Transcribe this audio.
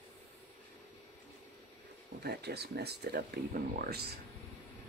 Well, that just messed it up even worse.